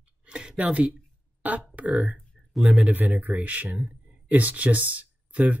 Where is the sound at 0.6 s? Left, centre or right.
Right.